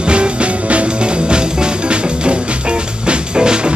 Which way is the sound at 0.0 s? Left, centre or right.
Right.